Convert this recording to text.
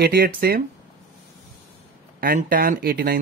88 same and tan 89.